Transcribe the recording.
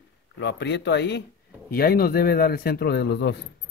Lo aprieto ahí y ahí nos debe dar el centro de los dos.